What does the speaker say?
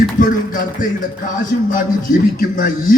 ഇപ്പോഴും കർത്തയുടെ കാശും വാങ്ങി ജീവിക്കുന്ന ഈ